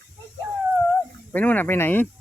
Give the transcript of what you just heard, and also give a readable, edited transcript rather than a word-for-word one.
ไปนู่นน่ะไปไหน?